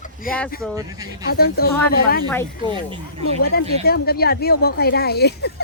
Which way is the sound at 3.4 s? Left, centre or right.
Left.